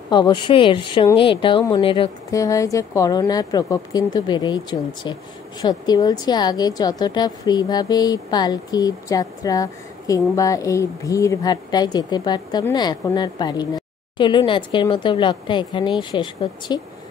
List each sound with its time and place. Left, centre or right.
0.1 s a woman's voice: centre